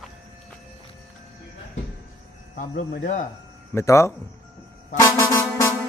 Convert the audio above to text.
ความร่วมมือเด้อ ไม่ต้อง